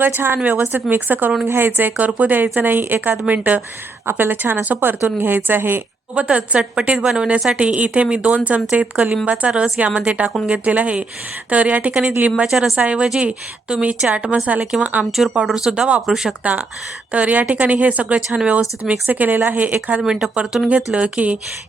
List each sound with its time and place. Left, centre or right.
0.0 s a woman's voice: right
6.1 s a woman's voice: centre
14.6 s a woman's voice: centre
15.7 s a woman's voice: centre
16.4 s a woman's voice: right
20.0 s a woman's voice: centre